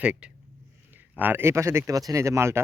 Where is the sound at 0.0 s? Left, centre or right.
Centre.